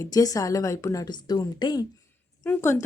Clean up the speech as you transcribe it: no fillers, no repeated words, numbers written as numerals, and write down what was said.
వైద్యశాల వైపు నడుస్తూ ఉంటే ఇంకొంత.